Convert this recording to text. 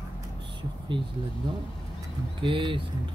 Surprise là-dedans. Ok, c'est un